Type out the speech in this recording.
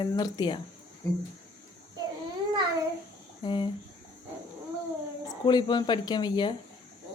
നിർത്തിയാ? സ്കൂളിൽ പോകാൻ പഠിക്കാൻ വയ്യ?